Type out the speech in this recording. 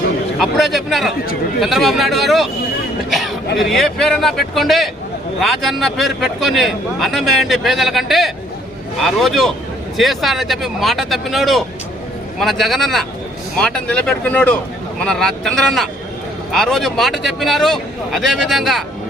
అప్పుడే చెప్పినారు చంద్రబాబు నాయుడు గారు, మీరు ఏ పేరన్నా పెట్టుకోండి, రాజన్న పేరు పెట్టుకొని అన్నం వేయండి పేదల కంటే. ఆ రోజు చేస్తానని చెప్పి మాట తప్పినాడు మన జగనన్న, మాట నిలబెట్టుకున్నాడు మన చంద్రన్న. ఆ రోజు మాట చెప్పినారు. అదేవిధంగా.